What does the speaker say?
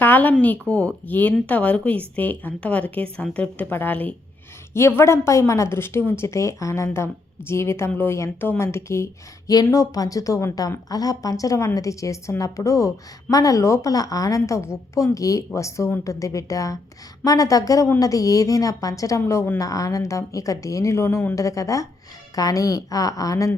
కాలం నీకు ఎంతవరకు ఇస్తే అంతవరకే సంతృప్తి పడాలి. ఇవ్వడంపై మన దృష్టి ఉంచితే ఆనందం. జీవితంలో ఎంతోమందికి ఎన్నో పంచుతూ ఉంటాం. అలా పంచడం అన్నది చేస్తున్నప్పుడు మన లోపల ఆనందం ఉప్పొంగి వస్తూ ఉంటుంది బిడ్డ. మన దగ్గర ఉన్నది ఏదైనా పంచడంలో ఉన్న ఆనందం ఇక దేనిలోనూ ఉండదు కదా. కానీ ఆ ఆనందం.